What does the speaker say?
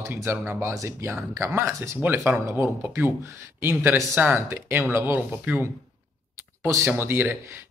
Utilizzare una base bianca, ma se si vuole fare un lavoro un po' più interessante e un lavoro un po' più, possiamo dire,